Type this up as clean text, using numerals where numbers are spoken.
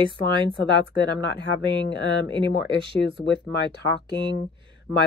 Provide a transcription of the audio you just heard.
Baseline, so that's good. I'm not having any more issues with my talking, my